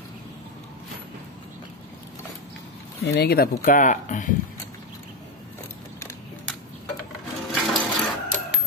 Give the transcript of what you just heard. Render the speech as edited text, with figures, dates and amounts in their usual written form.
Ini kita buka.